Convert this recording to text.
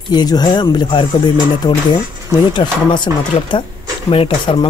ये जो है एम्पलीफायर को भी मैंने तोड़ दिया। मुझे ट्रांसफार्मर से मतलब था, मैंने ट्रांसफार्मर।